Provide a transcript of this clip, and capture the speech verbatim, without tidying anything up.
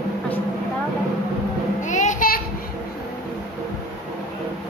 আসো, দাঁড়াও দাঁড়াও।